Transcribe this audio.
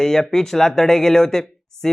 या पिचला तडे गेले होते.